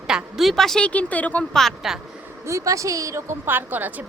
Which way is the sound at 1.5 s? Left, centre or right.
Centre.